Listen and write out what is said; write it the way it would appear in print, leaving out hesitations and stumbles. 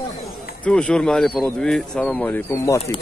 Toujours مع les produits. السلام عليكم. ماتيكس.